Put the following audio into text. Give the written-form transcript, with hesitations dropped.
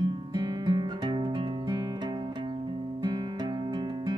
(no speech)